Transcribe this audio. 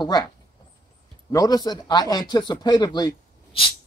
Correct. Notice that I anticipatively.